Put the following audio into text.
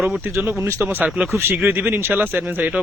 পরবর্তীর জন্য 19তম সার্কুলার খুব শীঘ্রই দিবেন ইনশাল্লাহ। চেয়ারম্যান স্যার এটাও।